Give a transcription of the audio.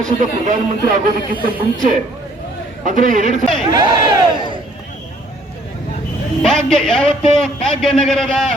ದೇಶದ ಪ್ರಧಾನಮಂತ್ರಿ ಆಗೋದಕ್ಕಿಂತ ಮುಂಚೆ, ಅಂದ್ರೆ ಎರಡು ಭಾಗ್ಯ ಯಾವತ್ತು ಭಾಗ್ಯನಗರದ.